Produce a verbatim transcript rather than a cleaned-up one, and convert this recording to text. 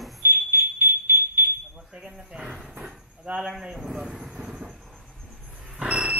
Tapos second na ten, mag-alarm na yung motor.